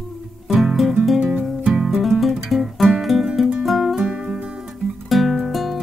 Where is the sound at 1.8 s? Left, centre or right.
Centre.